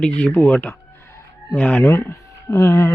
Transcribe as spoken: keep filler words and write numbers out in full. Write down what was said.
ഇടുക്കിക്ക് പോവാട്ടോ. ഞാനും. ഉം,